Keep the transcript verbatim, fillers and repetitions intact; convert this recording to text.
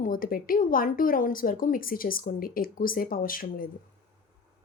మూత పెట్టి one two rounds వరకు మిక్సీ చేసుకోండి, ఎక్కువసేపు అవసరం లేదు.